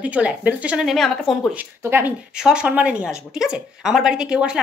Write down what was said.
তুই চলে আয়, বেলুড় স্টেশনে নেমে আমাকে ফোন করিস, তোকে আমি সসম্মানে নিয়ে আসবো, ঠিক আছে? আমার বাড়িতে কেউ আসলে।